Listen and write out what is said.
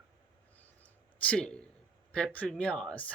7. 베풀며.